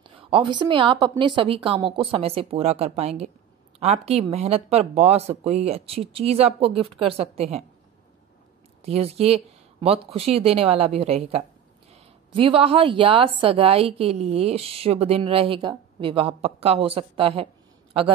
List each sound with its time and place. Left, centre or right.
0.0 s a woman's voice: right
8.8 s a woman's voice: right